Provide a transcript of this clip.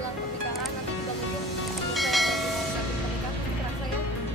Pernikahan nanti juga mungkin pemirsa yang lagi mau menyiapin pernikahan pasti kerasa ya.